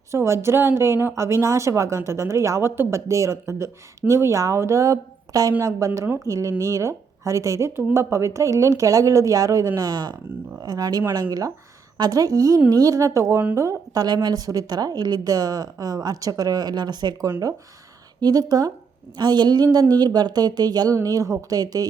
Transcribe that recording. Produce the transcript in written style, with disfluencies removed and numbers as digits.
So ವಜ್ರ ಅಂದರೆ ಏನು? ಅವಿನಾಶವಾಗುವಂಥದ್ದು, ಅಂದರೆ ಯಾವತ್ತೂ ಬತ್ತದೇ ಇರೋಂಥದ್ದು. ನೀವು ಯಾವುದೇ ಟೈಮ್ನಾಗ ಬಂದ್ರೂ ಇಲ್ಲಿ ನೀರು ಹರಿತೈತಿ, ತುಂಬ ಪವಿತ್ರ. ಇಲ್ಲೇನು ಕೆಳಗಿಳಿದು ಯಾರೂ ಇದನ್ನು ರೆಡಿ ಮಾಡೋಂಗಿಲ್ಲ. ಆದರೆ ಈ ನೀರನ್ನ ತಗೊಂಡು ತಲೆ ಮೇಲೆ ಸುರಿತಾರೆ ಇಲ್ಲಿದ್ದ ಅರ್ಚಕರು ಎಲ್ಲರೂ ಸೇರಿಕೊಂಡು. ಇದಕ್ಕೆ ಎಲ್ಲಿಂದ ನೀರು ಬರ್ತೈತೆ, ಎಲ್ಲಿ ನೀರು ಹೋಗ್ತೈತೆ.